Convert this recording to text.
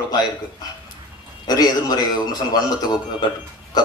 ஆயிருக்கு. நிறைய எதிர்மறை விமர்சனம், வன்மத்தை.